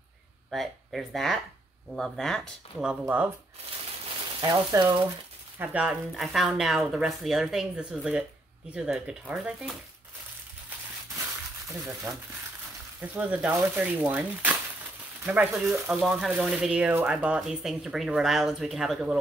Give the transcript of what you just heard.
But there's that. Love that. Love, love. I also have gotten, I found now the rest of the other things. These are the guitars, I think. What is this one? This was $1.31. Remember I told you a long time ago in a video, I bought these things to bring to Rhode Island so we could have like a little